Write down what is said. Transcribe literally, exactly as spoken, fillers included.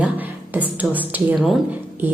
Testosterone.